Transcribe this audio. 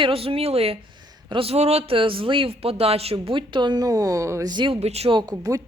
Розуміли розворот, злив, подачу, будь то, ну, ЗІЛ, бичок, будь.